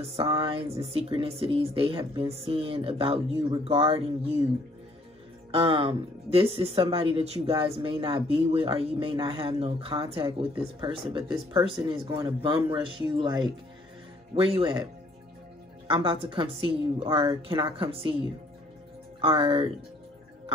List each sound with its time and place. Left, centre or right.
0.1 s speech: right
5.5 s speech: right
15.9 s speech: centre
19.2 s speech: right